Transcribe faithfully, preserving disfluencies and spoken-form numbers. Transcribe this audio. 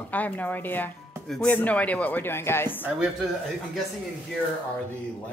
I have no idea. It's, we have no idea what we're doing, guys. I, we have to, I, I'm guessing in here are the